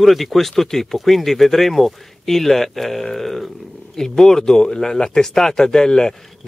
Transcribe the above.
Di questo tipo, quindi vedremo il bordo, la testata del